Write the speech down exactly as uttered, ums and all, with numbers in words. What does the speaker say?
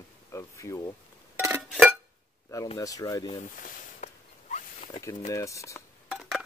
of fuel. That'll nest right in. I can nest.